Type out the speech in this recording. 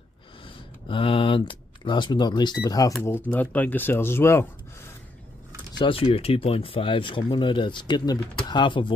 And last but not least, about half a volt in that bank of cells as well. So that's where your 2.5s coming out. It's getting about half a volt.